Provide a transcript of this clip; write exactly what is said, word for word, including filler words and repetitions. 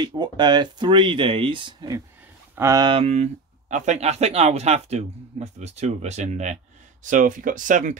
Uh, three days. Um, I think I think I would have to if there was two of us in there. So if you've got seven.